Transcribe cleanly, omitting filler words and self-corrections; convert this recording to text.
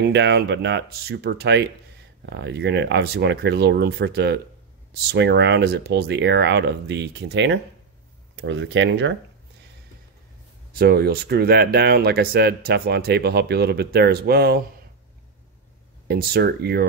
Down, but not super tight. You're gonna obviously want to create a little room for it to swing around as it pulls the air out of the container or the canning jar. So you'll screw that down. Like I said, Teflon tape will help you a little bit there as well. Insert your